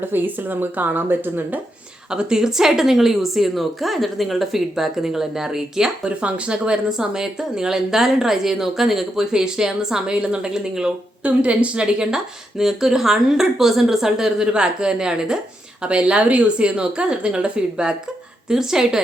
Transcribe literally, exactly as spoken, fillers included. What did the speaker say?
ഫേസിൽ നമുക്ക് കാണാൻ പറ്റുന്നുണ്ട്. അപ്പോൾ തീർച്ചയായിട്ടും നിങ്ങൾ യൂസ് ചെയ്ത് നോക്കുക. എന്നിട്ട് നിങ്ങളുടെ ഫീഡ്ബാക്ക് നിങ്ങൾ എന്നെ അറിയിക്കുക. ഒരു ഫംഗ്ഷനൊക്കെ വരുന്ന സമയത്ത് നിങ്ങൾ എന്തായാലും ട്രൈ ചെയ്ത് നോക്കുക. നിങ്ങൾക്ക് പോയി ഫേഷ്യൽ ചെയ്യാവുന്ന സമയമില്ലെന്നുണ്ടെങ്കിൽ നിങ്ങൾ ഒട്ടും ടെൻഷൻ അടിക്കേണ്ട. നിങ്ങൾക്കൊരു hundred per cent result തരുന്നൊരു പാക്ക് തന്നെയാണിത്. അപ്പോൾ എല്ലാവരും യൂസ് ചെയ്ത് നോക്കുക. എന്നിട്ട് നിങ്ങളുടെ ഫീഡ്ബാക്ക് തീർച്ചയായിട്ടും.